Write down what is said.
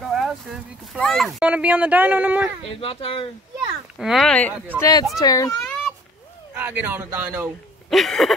Go ask him if you can play. Want to be on the dyno no more? It's my turn. Yeah. All right, it's Dad's turn. I get on the dyno.